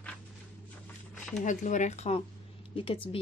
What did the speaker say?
في هاد الورقة اللي كتبين.